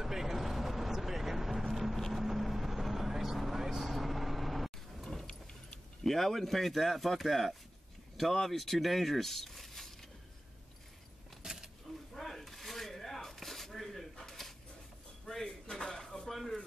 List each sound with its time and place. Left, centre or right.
0.0 s vehicle: centre
6.0 s speech: centre
11.4 s keys jangling: centre
12.1 s a sound: centre
15.6 s dishes: left
15.9 s dishes: centre